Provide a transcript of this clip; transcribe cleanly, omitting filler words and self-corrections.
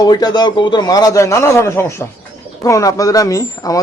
ওইটা দাও, কবুতর মারা যায়, নানা ধরনের সমস্যা। এখন আপনাদের আমি আমার